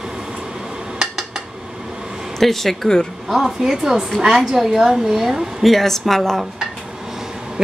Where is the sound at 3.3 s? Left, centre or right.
Centre.